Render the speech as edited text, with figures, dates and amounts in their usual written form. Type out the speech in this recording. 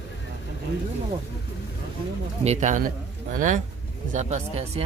Metani mana zapaskasi.